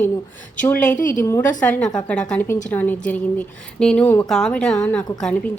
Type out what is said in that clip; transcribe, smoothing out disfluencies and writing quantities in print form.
నేను చూడలేదు. ఇది మూడోసారి నాకు అక్కడ కనిపించడం అనేది జరిగింది. నేను ఒక ఆవిడ నాకు కనిపించారు.